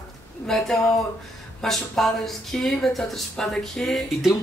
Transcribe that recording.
Vai ter uma chupada aqui, vai ter outra chupada aqui. E tem um